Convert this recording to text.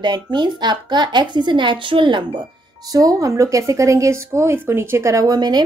That means आपका x is a natural number. So हम लोग कैसे करेंगे इसको नीचे करा हुआ मैंने।